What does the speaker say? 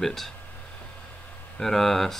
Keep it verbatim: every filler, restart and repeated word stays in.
Bit. Let us.